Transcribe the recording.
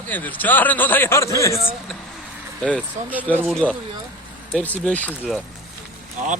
Nedir? Çağırın, o da yardım etsin. Evet, kuşlar burada. Hepsi 500 lira. Abi.